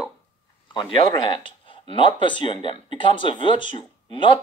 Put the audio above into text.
On the other hand, not pursuing them becomes a virtue, not